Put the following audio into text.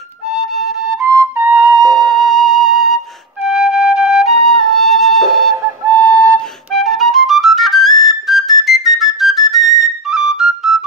(no speech)